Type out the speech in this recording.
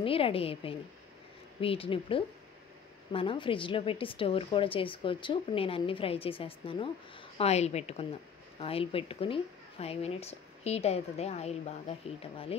అన్నీ రెడీ అయిపోయినాయి. వీటిని ఇప్పుడు మనం ఫ్రిడ్జ్లో పెట్టి స్టోర్ కూడా చేసుకోవచ్చు. ఇప్పుడు నేను అన్నీ ఫ్రై చేసేస్తున్నాను. ఆయిల్ పెట్టుకుందాం. ఆయిల్ పెట్టుకుని 5 మినిట్స్ హీట్ అవుతుంది. ఆయిల్ బాగా హీట్ అవ్వాలి.